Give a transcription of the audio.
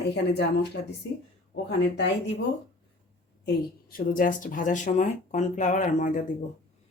এখানে যা মশলা দিছি ওখানে তাই দিব। এই শুধু জাস্ট ভাজার সময় কর্নফ্লাওয়ার আর ময়দা দিব।